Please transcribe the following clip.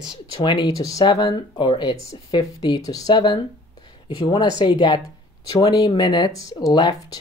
It's 20 to 7 or it's 50 to 7. If you want to say that 20 minutes left.